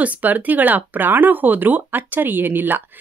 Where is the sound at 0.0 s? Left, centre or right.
Right.